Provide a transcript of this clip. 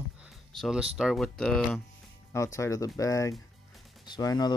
So let's start with the outside of the bag. So I know